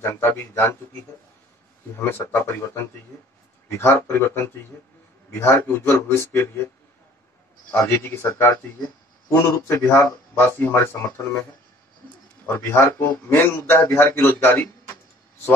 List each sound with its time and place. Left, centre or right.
0.0 s a man's voice: left
2.0 s a man's voice: left
7.7 s speech: left
12.4 s a man's voice: left